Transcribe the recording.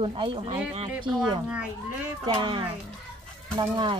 អីអ៊ំឯងអាចជា ចា ហ្នឹងហើយ។